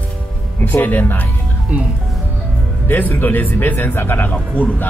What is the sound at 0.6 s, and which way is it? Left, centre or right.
Speech, left.